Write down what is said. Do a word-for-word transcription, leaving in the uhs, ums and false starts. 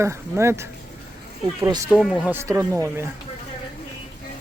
Мед у простому гастрономі.